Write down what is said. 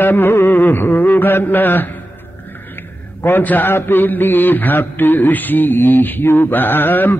Mungkhatna. Koncha pili phaktusi yubam.